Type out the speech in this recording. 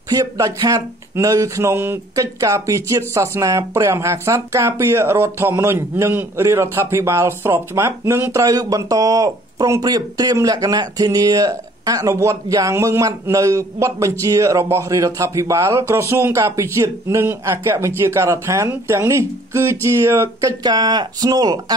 ភាពដាច់ខាតនៅក្នុងកិច្ចការពារជាតិសាសនាព្រះមហាក្សត្រការពាររដ្ឋធម្មនុញ្ញនិងរាជរដ្ឋាភិបាលស្របច្បាប់និងត្រូវបន្តប្រុងប្រៀបត្រៀមលក្ខណៈធានាអនុវត្តយ៉ាងម៉ឺងម៉ាត់នៅបទបញ្ជារបស់រាជរដ្ឋាភិបាលក្រសួងការពារជាតិនិងអគ្គបញ្ជាការដ្ឋានទាំងនេះគឺជាកិច្ចការស្នូល។